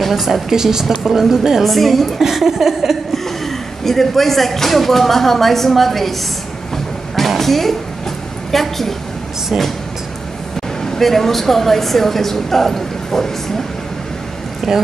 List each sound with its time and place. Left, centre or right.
0.1 s a woman's voice: centre
1.6 s speech: centre
2.2 s speech: centre
3.4 s speech: centre
7.2 s a sound: centre
8.5 s speech: centre
10.8 s a woman's voice: centre
14.7 s a woman's voice: centre